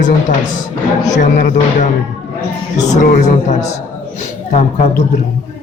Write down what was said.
Horizontalis. Şu yanlara doğru devam ediyor. Fissura horizontalis. Tamam, durdur abi.